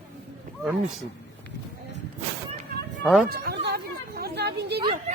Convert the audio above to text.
Emin misin? Ha? Arda abin geliyor.